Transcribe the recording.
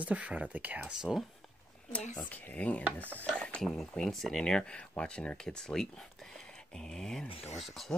This is the front of the castle. Yes. Okay, and this is King and Queen sitting in there watching their kids sleep. And the doors are closed.